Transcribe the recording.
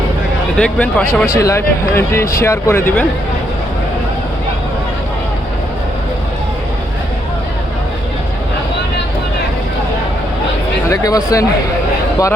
দেখবেন, পাশাপাশি লাইভ এটি শেয়ার করে দিবেন। দেখতে পাচ্ছেন।